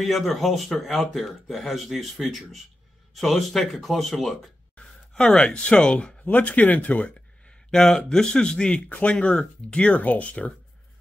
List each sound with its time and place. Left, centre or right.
0.0 s speech: centre
4.7 s speech: centre
6.2 s speech: left
7.7 s a man's voice: centre; by 10.5 s left